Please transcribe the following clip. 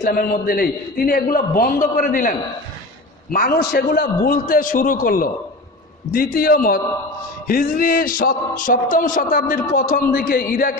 ইসলামের মধ্যে নেই। তিনি এগুলো বন্ধ করে দিলেন, মানুষ সেগুলো ভুলতে শুরু করলো। দ্বিতীয় মত, হিজরি সপ্তম শতাব্দীর প্রথম দিকে ইরাক।